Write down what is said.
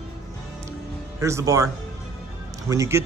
Here's the bar. When you get